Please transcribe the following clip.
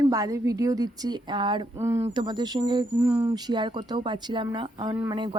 বাদে ভিডিও দিচ্ছি, আর তোমাদের সঙ্গে শেয়ার করতেও পারছিলাম না, মানে।